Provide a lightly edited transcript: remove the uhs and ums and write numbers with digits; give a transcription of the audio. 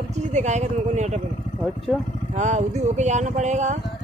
चीज दिखाएगा तुमको नेट पे। अच्छा। हाँ, उधर होके जाना पड़ेगा।